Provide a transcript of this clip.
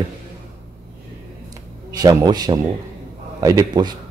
Chamou, chamou. Aí depois.